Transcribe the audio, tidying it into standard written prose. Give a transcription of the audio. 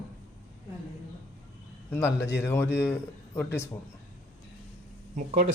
നല്ല ജീരകം ഒരു ടീസ്പൂൺ, മുക്കാൽ.